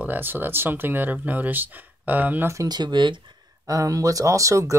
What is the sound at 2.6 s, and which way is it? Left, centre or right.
Speech, right.